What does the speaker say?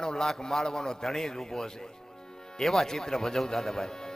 લાખ માળવાનો ધણી જ ઊભો છે, એવા ચિત્ર ભજવતા હતા ભાઈ.